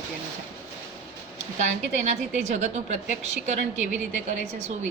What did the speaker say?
અગત્યનું છે, કારણ કે તેનાથી તે જગતનું પ્રત્યક્ષીકરણ કેવી રીતે કરે છે, શું.